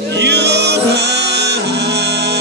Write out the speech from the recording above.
You are.